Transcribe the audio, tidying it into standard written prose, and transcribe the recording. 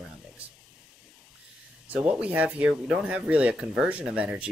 Surroundings. So what we have here, we don't have really a conversion of energy.